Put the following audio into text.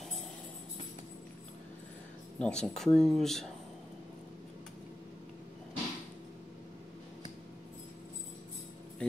Nelson Cruz.